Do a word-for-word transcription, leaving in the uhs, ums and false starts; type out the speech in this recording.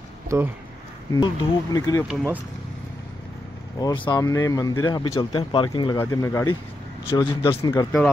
तो धूप निकली ऊपर मस्त, और सामने मंदिर है। अभी चलते हैं, पार्किंग लगा दी हमने गाड़ी। चलो जी दर्शन करते हैं। और।